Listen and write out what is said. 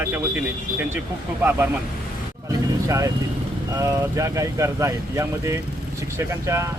वतीने त्यांचे खूप खूप आभार मानतो. पालिकेतील शाळेतील ज्या काही गरजा आहेत, यामध्ये शिक्षकांच्या.